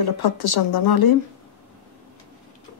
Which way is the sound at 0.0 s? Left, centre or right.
Left.